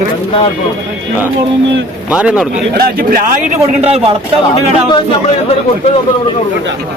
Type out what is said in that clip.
മാറി കൊടുക്ക്. പ്ലായിട്ട് കൊടുക്കണ്ട, വളർത്താൻ.